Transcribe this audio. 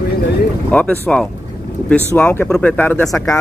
Ó, pessoal, o pessoal que é proprietário dessa casa.